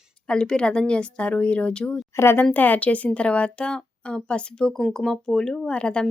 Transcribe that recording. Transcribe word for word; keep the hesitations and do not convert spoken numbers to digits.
కలిపి రథం చేస్తారు ఈరోజు. రథం తయారు చేసిన తర్వాత పసుపు, కుంకుమ, పూలు ఆ రథం.